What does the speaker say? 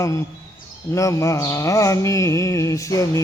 નમામિ.